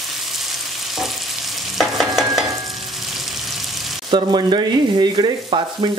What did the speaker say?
तर मंडळी, हे इकडे 5 मिनिटं.